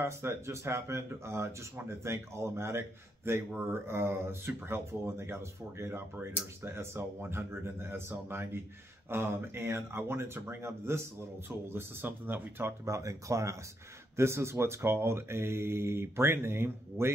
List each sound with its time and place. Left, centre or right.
0.0 s speech: right
12.8 s speech: right
14.1 s speech: right